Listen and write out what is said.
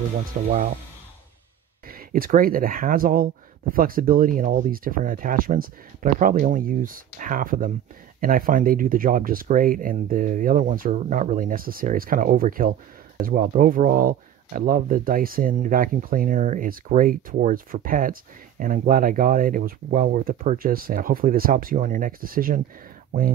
Every once in a while. It's great that it has all the flexibility and all these different attachments, but I probably only use half of them, and I find they do the job just great, and the other ones are not really necessary. It's kind of overkill as well. But overall, I love the Dyson vacuum cleaner. It's great towards for pets, and I'm glad I got it. It was well worth the purchase, and hopefully this helps you on your next decision when